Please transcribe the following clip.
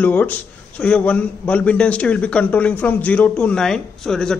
Loads. So here one bulb intensity will be controlling from 0 to 9, so that is a